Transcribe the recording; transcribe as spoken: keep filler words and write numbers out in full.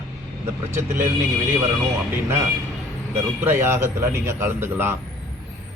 இந்த பிரச்சனையிலேருந்து நீங்கள் வெளியே வரணும் அப்படின்னா இந்த ருத்ர யாகத்தில் நீங்கள் கலந்துக்கலாம்.